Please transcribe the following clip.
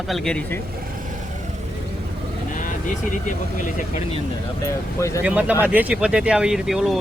પાકલ કેરી છે. અને આ દેશી રીતે પકવેલી છે ખડની અંદર. આપણે કોઈ એ મતલબ આ દેશી પદ્ધતિ આવે એ રીતે ઓલું.